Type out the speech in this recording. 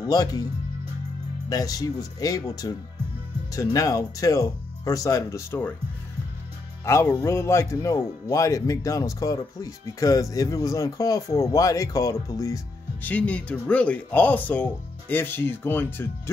Lucky that she was able to now tell her side of the story. I would really like to know, why did McDonald's call the police? Because if it was uncalled for, why they call the police? She need to really also, if she's going to